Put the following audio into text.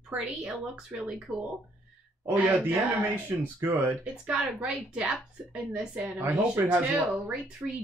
pretty. It looks really cool. Oh yeah, the animation's good. It's got a great depth in this animation. I hope it has too. Right 3D.